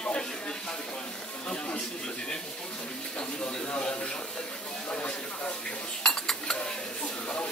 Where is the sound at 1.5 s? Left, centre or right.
Centre.